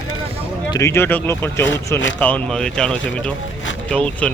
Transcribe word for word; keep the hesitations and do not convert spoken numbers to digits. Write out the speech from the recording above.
ત્રીજો ઢગલો પણ ચૌદસો ને એકાવનમાં વેચાણો છે મિત્રો, ચૌદસો.